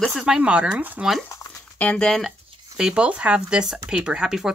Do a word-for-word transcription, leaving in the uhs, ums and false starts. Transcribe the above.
This is my modern one. And then they both have this paper, Happy fourth.